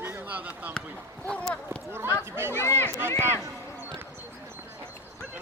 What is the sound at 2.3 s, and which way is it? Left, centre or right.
Speech, right.